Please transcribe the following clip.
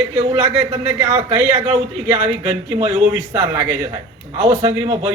એક એવું લાગે તમને કે આ કઈ આગળ ઉતરી ગયા આવી ગંદકીમાં, એવો વિસ્તાર લાગે છે સાહેબ. આવો સંગરીમાં.